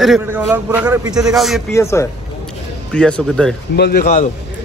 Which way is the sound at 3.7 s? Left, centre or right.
Left.